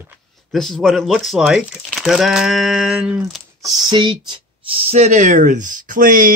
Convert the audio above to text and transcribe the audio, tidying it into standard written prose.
This is what it looks like. Ta-da! Seat sitters. Clean.